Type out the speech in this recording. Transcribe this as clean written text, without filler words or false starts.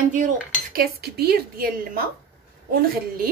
نديرو في كاس كبير ديال الماء ونغليه.